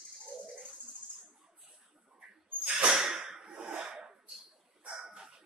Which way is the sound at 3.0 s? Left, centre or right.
Centre.